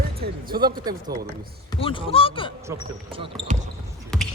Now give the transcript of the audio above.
초등학교 때부터 농구했어. 뭔 초등학교. 중학교 때부터.